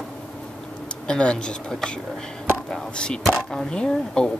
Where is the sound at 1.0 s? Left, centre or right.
Centre.